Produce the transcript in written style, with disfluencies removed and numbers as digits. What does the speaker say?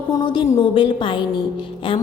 কোনোদিন নোবেল পায়নি।